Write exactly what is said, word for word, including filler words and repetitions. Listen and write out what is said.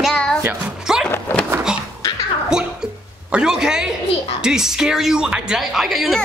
No. Yeah. Run! What? Are you okay? Yeah. Did he scare you? I, did I, I got you in the